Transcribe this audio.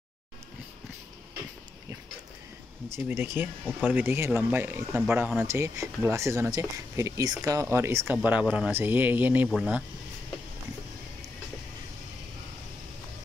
नीचे भी देखिए, ऊपर भी देखिए, लंबा इतना बड़ा होना चाहिए, ग्लासेस होना चाहिए। फिर इसका और इसका बराबर होना चाहिए, ये नहीं भूलना।